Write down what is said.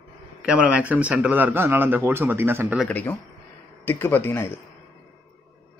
Camera maximum சென்டரில் தான் இருக்கும். அதனால் அந்த ஹோல்ஸும் பார்த்தீங்கன்னா சென்டரில் கிடைக்கும். திக்கு பார்த்தீங்கன்னா இது.